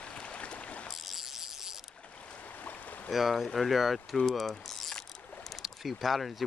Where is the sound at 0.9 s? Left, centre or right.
Centre.